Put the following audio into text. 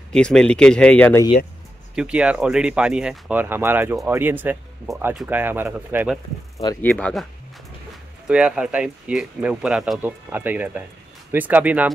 कि इसमें लीकेज है या नहीं है, क्योंकि यार ऑलरेडी पानी है और हमारा जो ऑडियंस है वो आ चुका है, हमारा सब्सक्राइबर, और ये भागा। तो यार हर टाइम ये मैं ऊपर आता हूँ तो आता ही रहता है। तो इसका भी नाम।